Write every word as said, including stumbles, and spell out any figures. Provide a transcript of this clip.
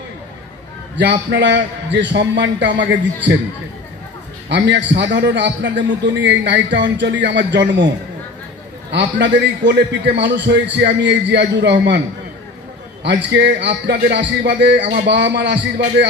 যে আপনারা যে সম্মানটা আমাকে দিচ্ছেন, আমি এক সাধারণ আপনাদের মতনই এই নাইটা অঞ্চলেই আমার জন্ম, আপনাদের এই কোলে পিঠে মানুষ হয়েছি আমি এই জিয়াজুর রহমান। আজকে আপনাদের আশীর্বাদে, আমার বাবা মার আশীর্বাদে।